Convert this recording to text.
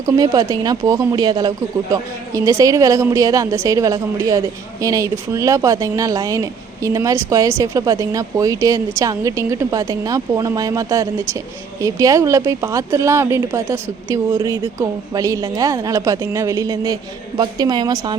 பக்கமே பார்த்தீங்கன்னா போக முடியாத அளவுக்கு கூட்டம். இந்த சைடு விலக முடியாது, அந்த சைடு விலக முடியாது. ஏன்னா இது ஃபுல்லாக பார்த்தீங்கன்னா லைனு இந்த மாதிரி ஸ்கொயர் ஷேப்பில் பார்த்தீங்கன்னா போயிட்டே இருந்துச்சு. அங்கிட்டும் இங்கிட்டும் பார்த்தீங்கன்னா போன மயமாக தான் இருந்துச்சு. எப்படியாவது உள்ளே போய் பார்த்துடலாம் அப்படின்ட்டு பார்த்தா சுற்றி ஒரு இதுக்கும் வழி இல்லைங்க. அதனால் பார்த்தீங்கன்னா வெளியிலேருந்தே பக்தி மயமாக சாமி.